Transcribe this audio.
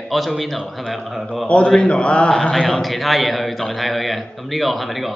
Arduino 係咪係嗰個？ Arduino 啦。係有其他嘢去代替佢嘅。咁呢個係咪呢個？